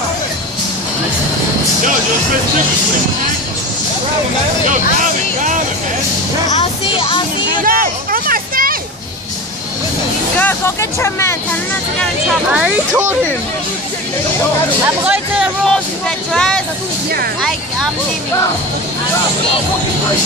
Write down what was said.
Yo, just Chris Tiffany, put him in handcuffs. Yo, grab it, man. I'll see you. No, on my face. Girl, go get your man. Tell him not to get in trouble. I already told him. I'm going to the room to get dressed. Yeah. I'm leaving.